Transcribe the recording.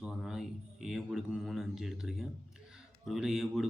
So அதனால் ஏ போர்டுக்கு 3 5 எடுத்திருக்கேன். ஒருவேளை ஏ போர்டு.